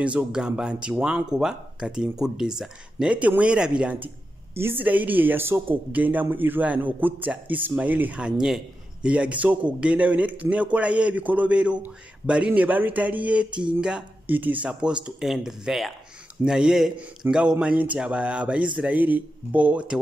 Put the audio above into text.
Oyinza okugamba nti wankuba, kati nkuddiza, naye temwerabira nti Isirayiri ye yasooka okugenda mu Iran okutta Ismaili Haniyeh. Ye yasooka okugendayo nekolayo ebikolobero, bali ne baretaliatinga. It is supposed to end there, naye nga womanyi nti Abaisirayiri bo.